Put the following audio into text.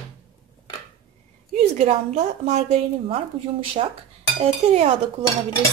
100 gram da margarinim var. Bu yumuşak. Tereyağı da kullanabilirsiniz.